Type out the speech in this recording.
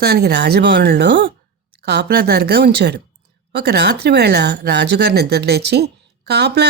దానికి రాజభవనంలో కాపలాదారుగా ఉంచాడు. ఒక రాత్రి వేళ రాజుగారు నిద్రలేచి కాపలా.